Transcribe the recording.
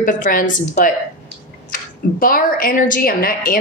Of friends, but bar energy, I'm not